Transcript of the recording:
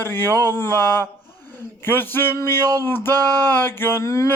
Yolla. Gözüm yolda, gönlüm.